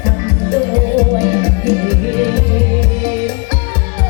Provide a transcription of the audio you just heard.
ทำด้วยหิน